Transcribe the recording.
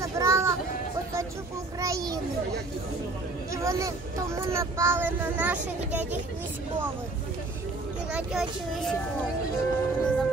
Забрала кусочок України. І вони тому напали на наших дядів військових і на тьоті військових.